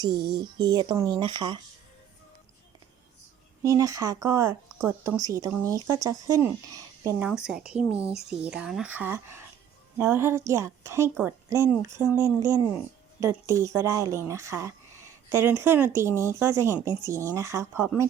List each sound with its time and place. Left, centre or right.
0.1 s speech: right
0.4 s speech: centre
3.6 s speech: centre